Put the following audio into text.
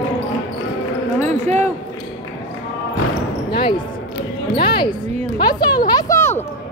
Don't let him shoot. Nice. Nice. Really hustle, hustle.